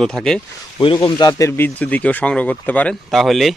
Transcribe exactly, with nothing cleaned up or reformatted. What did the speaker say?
থাকে, ওই রকম জাতের বীজ যদি কেউ সংগ্রহ করতে পারেন তাহলে।